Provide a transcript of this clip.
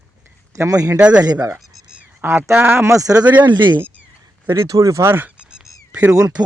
त्यामुळे हिंडा झाली बघा. आता मसरं जरी आणली तरी थोडीफार फिरवून.